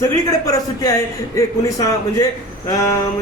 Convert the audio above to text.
सगळीकडे परिस्थिती आहे. हे कुणी म्हणजे.